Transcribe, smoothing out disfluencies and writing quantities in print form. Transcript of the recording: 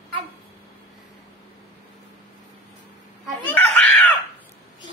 Happy.